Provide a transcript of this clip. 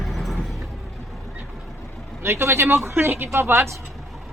No i tu będziemy ogólnie ekipować.